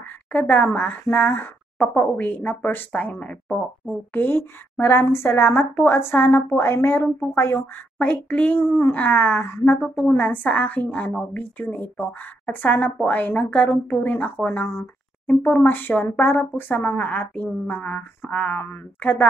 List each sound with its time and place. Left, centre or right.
0.3 s speech: centre
8.5 s speech: left
14.7 s speech: left